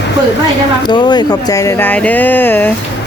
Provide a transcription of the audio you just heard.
เปิดไว้ได้มั้ย โดย ຂອບໃຈຫຼາຍໆເດີ.